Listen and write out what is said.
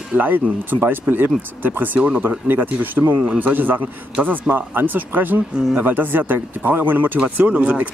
Leiden, zum Beispiel eben Depressionen oder negative Stimmungen und solche Sachen, das erstmal anzusprechen, weil das ist ja, die brauchen irgendwo eine Motivation, um so ein